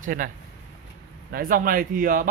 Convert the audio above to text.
Trên này. Đấy, dòng này thì.